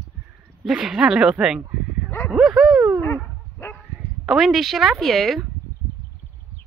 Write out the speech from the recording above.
Look at that little thing. Woohoo! Oh, Indy, she'll have you.